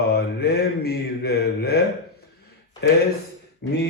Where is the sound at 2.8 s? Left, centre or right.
Left.